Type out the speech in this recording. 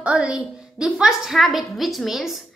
Early, the first habit, which means